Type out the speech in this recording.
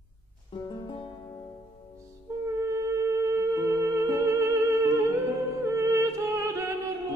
(no speech)